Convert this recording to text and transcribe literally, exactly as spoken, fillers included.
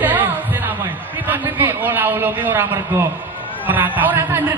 Sing namanya. Aku ki ola-olo ki ora mergo meratapi. Ora.